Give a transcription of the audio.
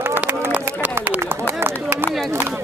Nem tudom, mindenki.